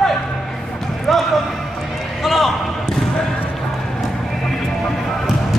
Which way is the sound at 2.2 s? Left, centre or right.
Centre.